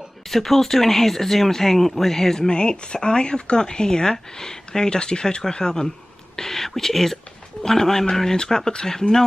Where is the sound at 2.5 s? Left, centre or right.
Left.